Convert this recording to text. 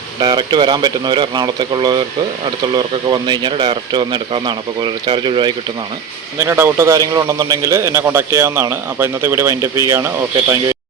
Direct വരാൻ പറ്റുന്നവർ, എറണാകുളത്തേക്കുള്ളവർക്ക്, അടുത്തുള്ളവർക്കൊക്കെ വന്നു കഴിഞ്ഞാൽ ഡയറക്റ്റ് വന്ന് എടുക്കാവുന്നതാണ്. അപ്പോൾ കൊറിയർ ചാർജ് ഒഴിവായി കിട്ടുന്നതാണ്. എന്തെങ്കിലും ഡൗട്ടോ കാര്യങ്ങളോ ഉണ്ടെന്നുണ്ടെങ്കിൽ എന്നെ കോൺടാക്ട് ചെയ്യാവുന്നതാണ്. അപ്പോൾ ഇന്നത്തെ video wind up ചെയ്യുകയാണ്. Okay, thank you.